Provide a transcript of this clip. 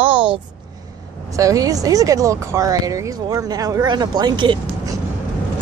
Balls. So he's a good little car rider. He's warm now. We were on a blanket.